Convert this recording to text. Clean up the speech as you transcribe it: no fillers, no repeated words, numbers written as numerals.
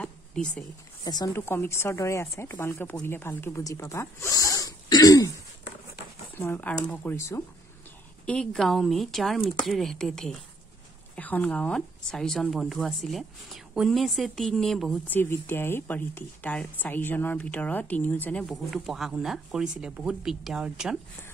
দিছে। লেচনটো কমিক্সৰ দৰে আছে, তোমালোকে পঢ়িলে ভালকৈ বুজি পাবা। মই আৰম্ভ কৰিছোঁ। एक गांव में चार मित्र रहते थे। এখন গাঁৱত চাৰিজন বন্ধু আছিলে। उनमें से तीन ने बहुत सी विद्याएं पढ़ी थी। তাৰ চাৰিজনৰ ভিতৰত তিনিওজনে বহুতো পঢ়া শুনা কৰিছিলে, বহুত বিদ্যা অৰ্জন।